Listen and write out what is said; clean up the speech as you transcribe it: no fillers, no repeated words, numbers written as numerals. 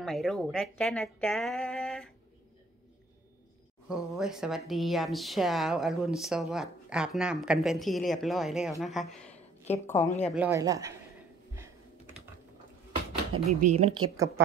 ไม่รู้นะจ๊ะนะจ๊ะ โอ้ยสวัสดียามเช้าอรุณสวัสดิ์อาบน้ำกันเป็นที่เรียบร้อยแล้วนะคะ เก็บของเรียบร้อยละ บีบีมันเก็บกระเป๋า